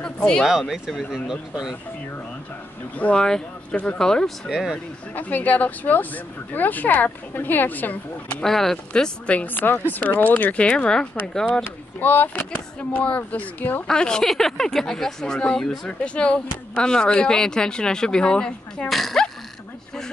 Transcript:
Oh wow, it makes everything look funny. Why? Different colors? Yeah. I think that looks real, real sharp and handsome. This thing sucks for holding your camera. My God. Well, I think it's the more of the skill. I can't. I guess there's no. User. There's no. I'm not really paying attention. I should be holding. Camera.